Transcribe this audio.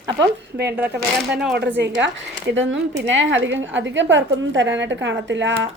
അപ്പം വേണ്ടതൊക്കെ വേഗം തന്നെ ഓർഡർ ചെയ്യുക. ഇതൊന്നും പിന്നെ അധികം അധികം പേർക്കൊന്നും തരാനായിട്ട് കാണത്തില്ല.